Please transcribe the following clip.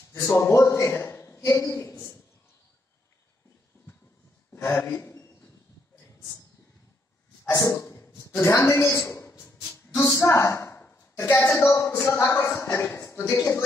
जिसको हम बोलते हैं heavy rains, heavy rains ऐसे बोलते हैं। तो ध्यान देंगे इसको। दूसरा है तो कैसे दो उसका था कौन सा हैवी रेन्स। तो देखिए।